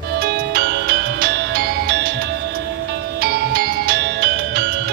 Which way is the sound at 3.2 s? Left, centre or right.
Right.